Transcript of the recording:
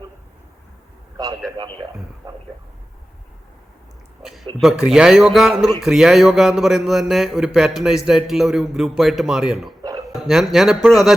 കാണില്ല, കാണില്ല, കാണില്ല. ഇപ്പൊ ക്രിയായോഗ എന്ന് പറയുന്നത് തന്നെ ഒരു പാറ്റേണൈസ്ഡ് ആയിട്ടുള്ള ഒരു ഗ്രൂപ്പായിട്ട് മാറിയല്ലോ. ഞാൻ എപ്പോഴും അതാ.